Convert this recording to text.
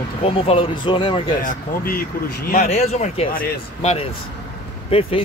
Como valorizou, né, Marquez? É, a Kombi Corujinha. Marese ou Marquez? Marese. Marese. Perfeito.